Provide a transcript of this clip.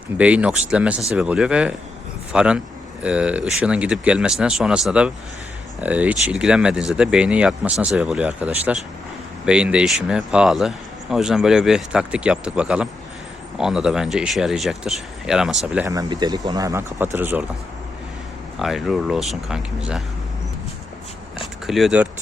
Beyin oksitlenmesine sebep oluyor ve farın ışığının gidip gelmesine, sonrasında da hiç ilgilenmediğinizde de beyni yakmasına sebep oluyor arkadaşlar. Beyin değişimi pahalı. O yüzden böyle bir taktik yaptık bakalım. Onda da bence işe yarayacaktır. Yaramasa bile hemen bir delik, onu hemen kapatırız oradan. Hayırlı uğurlu olsun kankimize. Evet, Clio 4.